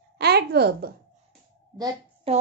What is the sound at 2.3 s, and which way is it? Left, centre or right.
Child singing, right.